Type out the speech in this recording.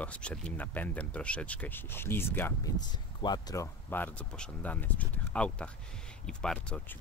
Z przednim napędem troszeczkę się ślizga, więc Quattro bardzo pożądany przy tych autach i bardzo oczywiście.